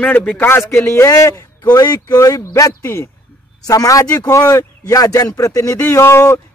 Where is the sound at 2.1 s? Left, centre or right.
Left.